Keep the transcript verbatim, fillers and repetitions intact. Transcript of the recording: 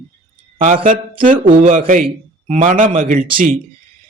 அகத்து உவகை மனமகிழ்ச்சி.